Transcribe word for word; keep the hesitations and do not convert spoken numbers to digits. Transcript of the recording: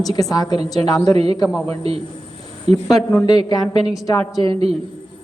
మంచికి సహకరించండి, అందరూ ఏకమవ్వండి. ఇప్పటి నుండే క్యాంపెయినింగ్ స్టార్ట్ చేయండి.